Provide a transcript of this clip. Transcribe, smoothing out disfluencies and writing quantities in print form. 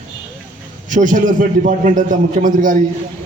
Social welfare department అంతా ముఖ్యమంత్రి గారి.